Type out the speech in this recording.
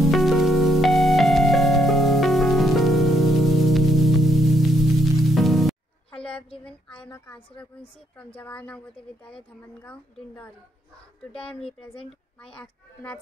Hello everyone, I am Akanksha Raghuvanshi from Jawahar Navodaya Vidyalaya, Dhamangaon, Dindori. Today I am represent my maths.